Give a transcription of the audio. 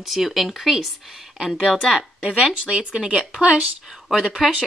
To increase and build up. Eventually, it's going to get pushed, or the pressure